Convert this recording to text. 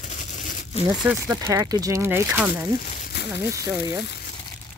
And this is the packaging they come in. Let me show you.